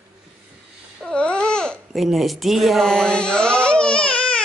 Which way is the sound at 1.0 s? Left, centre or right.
Centre.